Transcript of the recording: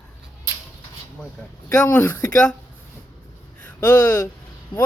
मग काय? का म्हणून का? हो.